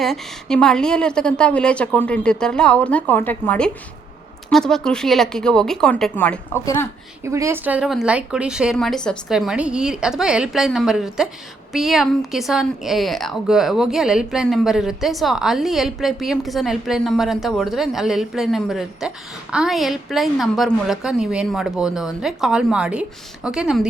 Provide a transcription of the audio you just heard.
ನಿಮ್ಮ ಹಳ್ಳಿಯಲ್ಲಿರ್ತಕ್ಕಂಥ village accountant ಇರ್ತಾರಲ್ಲ, ಅವ್ರನ್ನ ಕಾಂಟ್ಯಾಕ್ಟ್ ಮಾಡಿ ಅಥವಾ ಕೃಷಿ ಇಲಾಖೆಗೆ ಹೋಗಿ ಕಾಂಟ್ಯಾಕ್ಟ್ ಮಾಡಿ, ಓಕೆನಾ? ಈ ವಿಡಿಯೋ ಇಷ್ಟ ಆದರೆ ಒಂದು ಲೈಕ್ ಕೊಡಿ, ಶೇರ್ ಮಾಡಿ, ಸಬ್ಸ್ಕ್ರೈಬ್ ಮಾಡಿ. ಅಥವಾ ಹೆಲ್ಪ್ಲೈನ್ ನಂಬರ್ ಇರುತ್ತೆ, PM Kisan ಹೋಗಿ ಅಲ್ಲಿ ಹೆಲ್ಪ್ಲೈನ್ ನಂಬರ್ ಇರುತ್ತೆ. ಸೊ ಅಲ್ಲಿ PM Kisan helpline number ಅಂತ ಹೊಡೆದ್ರೆ ಅಲ್ಲಿ ಹೆಲ್ಪ್ಲೈನ್ ನಂಬರ್ ಇರುತ್ತೆ. ಆ ಹೆಲ್ಪ್ಲೈನ್ ನಂಬರ್ ಮೂಲಕ ನೀವೇನು ಮಾಡ್ಬೋದು ಅಂದರೆ ಕಾಲ್ ಮಾಡಿ, ಓಕೆ. ನಮ್ಮದು.